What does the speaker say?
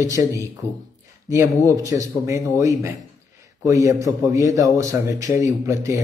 Svećeniku, nije mu uopće spomenuo ime, koji je propovijedao 8 večeri u Pleternici.